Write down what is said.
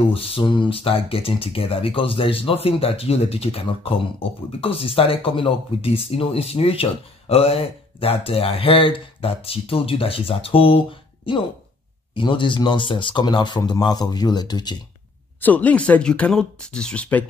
Will soon start getting together, because there is nothing that Yul Edochie cannot come up with, because he started coming up with this, you know, insinuation that I heard that she told you that she's at home, you know this nonsense coming out from the mouth of Yul Edochie. So Link said, you cannot disrespect